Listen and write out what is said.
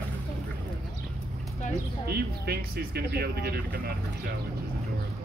He thinks he's going to be able to get her to come out of her shell, which is adorable.